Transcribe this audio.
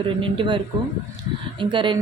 2 వరకు. ఇంకా.